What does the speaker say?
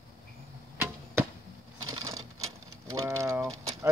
Wow.